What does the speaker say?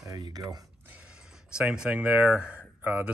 There you go. Same thing there.